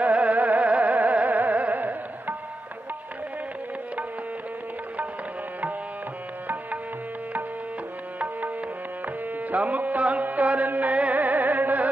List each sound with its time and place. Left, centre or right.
0.0 s music: right
6.4 s music: right
9.0 s music: right